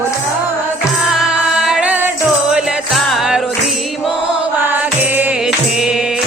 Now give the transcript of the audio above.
વગાડ, ઢોલ તારો ધીમો વાગે છે.